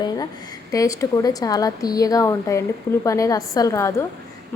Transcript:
Taste కూడా చాలా తీయగా ఉంటాయండి, పులుపు అనేది అస్సలు రాదు.